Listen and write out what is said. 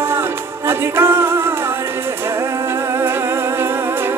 अधिकार है।